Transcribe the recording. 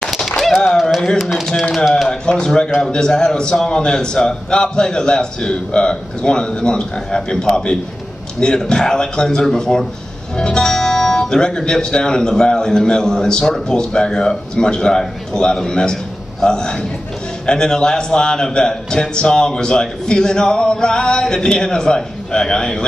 All right, here's a new tune. I closed the record out with this. I had a song on this. I'll play the last two, because one of them's kind of happy and poppy. Needed a palate cleanser before. The record dips down in the valley in the middle and it sort of pulls back up as much as I pull out of the mess. And then the last line of that 10th song was like, feeling all right. At the end, I was like, I ain't